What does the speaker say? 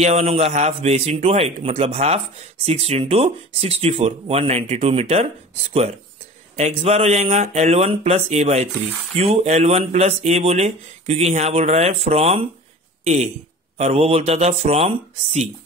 One होगा half base into height, मतलब half 6 into 64, 192 metre square. X bar हो जाएगा L1 plus A by 3। क्यों L1 plus ए बोले? क्योंकि यहां बोल रहा है फ्रॉम ए और वो बोलता था फ्रॉम सी।